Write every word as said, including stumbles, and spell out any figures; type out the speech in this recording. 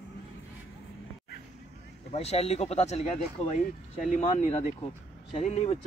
तो भाई शैली को पता चल गया, देखो भाई शैली मान नहीं रहा, देखो शैली नहीं बच्चा।